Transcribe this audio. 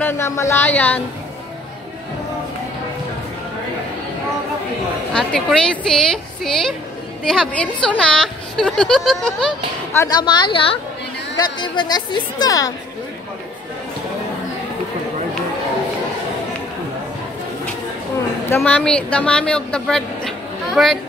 Na Malayan. Ate Chrissy, see? They have Enzo na. And Amaya, got even a sister. The mommy of the bird.